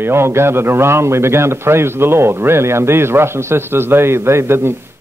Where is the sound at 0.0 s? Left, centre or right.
Right.